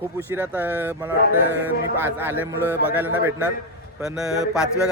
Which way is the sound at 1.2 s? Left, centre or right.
Left.